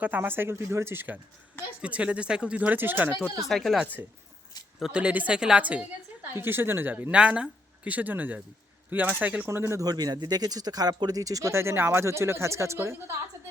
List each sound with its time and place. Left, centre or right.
0.0 s speech: right
1.8 s speech: centre
3.5 s speech: centre
4.8 s speech: centre
6.2 s speech: right
7.1 s speech: centre
9.5 s speech: right
9.8 s speech: right
11.5 s speech: right